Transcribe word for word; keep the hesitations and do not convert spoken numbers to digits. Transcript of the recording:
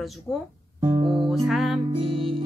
주고 오, 삼, 이,